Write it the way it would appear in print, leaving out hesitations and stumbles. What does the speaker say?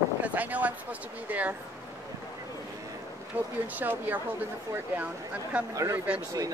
Because I know I'm supposed to be there. Hope you and Shelby are holding the fort down. I'm coming here eventually.